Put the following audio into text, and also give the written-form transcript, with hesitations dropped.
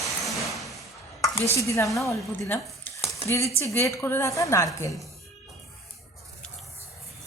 বেশি দিলাম না, অল্প দিলাম। দিয়ে দিচ্ছি গ্রেট করে রাখা নারকেল।